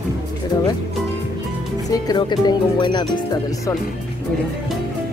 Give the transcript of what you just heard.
Pero a ver. Sí, creo que tengo buena vista del sol. Miren.